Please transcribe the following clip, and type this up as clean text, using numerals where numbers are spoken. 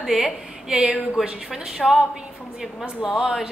E aí eu e o Gu, a gente foi no shopping, fomos em algumas lojas.